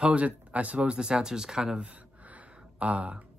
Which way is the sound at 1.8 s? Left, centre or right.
Right.